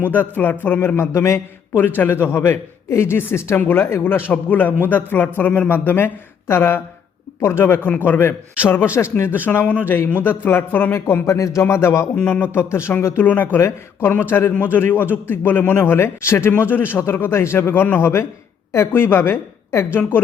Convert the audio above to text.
মুদাদ প্ল্যাটফর্মের মাধ্যমে পরিচালিত হবে। এই যে সিস্টেমগুলো, এগুলা সবগুলা মুদাদ প্ল্যাটফর্মের মাধ্যমে তারা পর্যবেক্ষণ করবে। সর্বশেষ নির্দেশনা অনুযায়ী মুদাদ প্ল্যাটফর্মে কোম্পানির জমা দেওয়া অন্যান্য তথ্যের সঙ্গে তুলনা করে কর্মচারীর মজুরি অযৌক্তিক বলে মনে হলে সেটি মজুরি সতর্কতা হিসেবে গণ্য হবে। একইভাবে একজন